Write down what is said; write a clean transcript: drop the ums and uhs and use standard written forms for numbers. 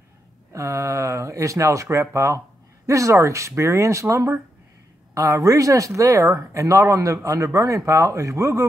It's now a scrap pile. This is our experience lumber. Reason it's there and not on the burning pile is we'll go